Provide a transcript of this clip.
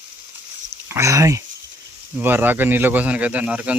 Hi ఇవాళ రాక నీళ్ళ కోసానికి అయితే నరకం.